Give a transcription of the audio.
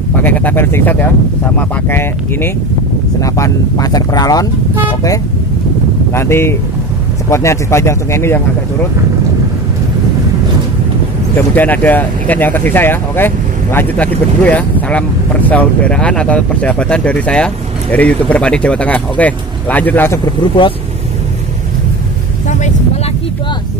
Pakai ketapel jengset ya, sama pakai ini senapan panser peralon. Oke. Nanti spotnya di sepanjang sungai ini yang agak surut. Mudah-mudahan ada ikan yang tersisa ya. Oke, lanjut lagi berburu ya. Salam persaudaraan atau persahabatan dari saya, dari YouTuber Pati Jawa Tengah. Oke, lanjut langsung berburu, bos. Sampai jumpa lagi, bos.